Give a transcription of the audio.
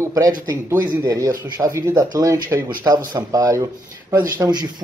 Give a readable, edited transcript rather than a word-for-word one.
O prédio tem dois endereços, Avenida Atlântica e Gustavo Sampaio. Nós estamos de